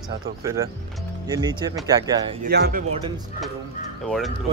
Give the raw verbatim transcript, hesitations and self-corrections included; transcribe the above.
अच्छा, तो फिर ये नीचे में क्या क्या है? ये यहाँ पे वार्डन के रूम, वार्डन के रूम।